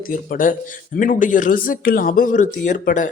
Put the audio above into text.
ஏற்பட, நம்மினுடைய ரிசுக்கில் அபிவிருத்தி ஏற்பட.